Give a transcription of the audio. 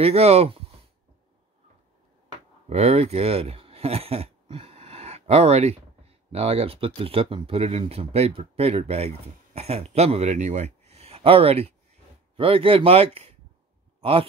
Here you go. Very good. Alrighty. Now I got to split this up and put it in some paper bags. Some of it anyway. Alrighty. Very good, Mike. Awesome.